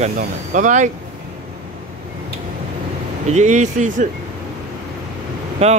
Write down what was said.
感动的，拜拜。以及1141次。看。